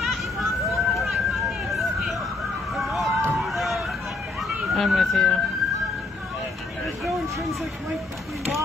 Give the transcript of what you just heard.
I'm with you. There's no intrinsic link between law.